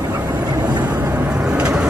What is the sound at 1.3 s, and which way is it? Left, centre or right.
Vehicle, centre.